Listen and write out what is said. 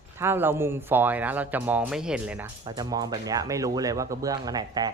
ถ้าเรามุงฟอยล์นะ เราจะมองไม่เห็นเลยนะ เราจะมองแบบเนี้ยไม่รู้เลยว่ากระเบื้องอันไหนแตก